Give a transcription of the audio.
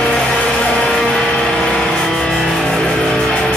(no speech)